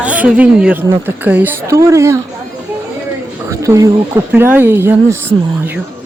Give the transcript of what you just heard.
Сувенірна така історія. Хто його купляє, я не знаю.